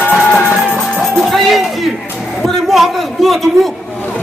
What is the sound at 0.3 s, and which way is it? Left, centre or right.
Music, left.